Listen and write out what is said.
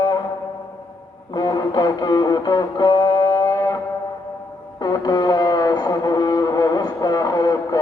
ঘুম থাকি উঠউক্কা, উঠিয়া সুহুরির ব্যবস্থা করউক্কা।